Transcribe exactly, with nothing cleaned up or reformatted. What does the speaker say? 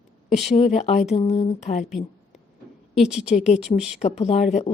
Işığı ve aydınlığını kalbin. İç içe geçmiş kapılar ve.